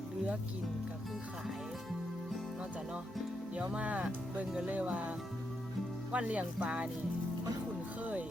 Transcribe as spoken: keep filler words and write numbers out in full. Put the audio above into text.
เหลือกินก็คือขาย เนาะจ้ะเนาะเดี๋ยวมาเบิ่งกันเลยว่า วันเลี้ยงปลานี่ มันคุ้นเคย